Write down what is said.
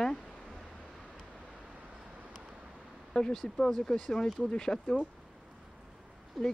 Je suppose que ce sont les tours du château. Les